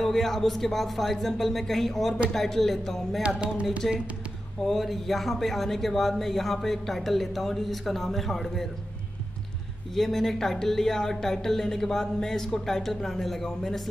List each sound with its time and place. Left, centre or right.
0.0 s speech: centre
3.2 s a sound: right
3.8 s speech: centre
9.9 s speech: centre